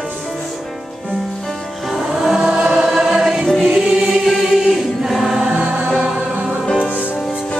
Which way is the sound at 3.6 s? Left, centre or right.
Centre.